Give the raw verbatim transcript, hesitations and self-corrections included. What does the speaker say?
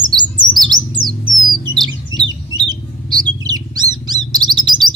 (no speech)